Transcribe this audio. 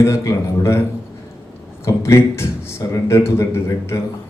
അഭിനേതാക്കളാണ് അവിടെ. Complete surrender to the director.